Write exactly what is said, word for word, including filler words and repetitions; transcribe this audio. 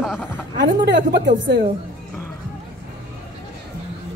아는 노래가 그밖에 없어요.